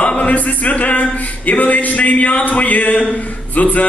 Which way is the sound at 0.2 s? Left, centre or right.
Left.